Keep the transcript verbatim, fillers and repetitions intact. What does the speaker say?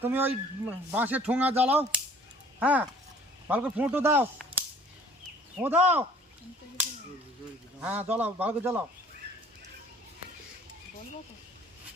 তুমি ওই বাঁশের ঠোঙা জ্বালাও, হ্যাঁ ভালো করে ফুটো দাও, ফুঁ দাও, হ্যাঁ জ্বালাও, ভালো করে জ্বালাও। বলবো তো।